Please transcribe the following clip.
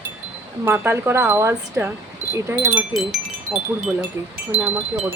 মাতাল করা আওয়াজটা, এটাই আমাকে অপূর্ব লাগে, মানে আমাকে।